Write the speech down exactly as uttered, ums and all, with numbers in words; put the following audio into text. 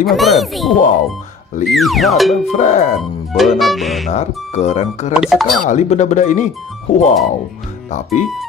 My friend. Wow, lihat my friend, benar-benar keren-keren sekali benda-benda ini. Wow, tapi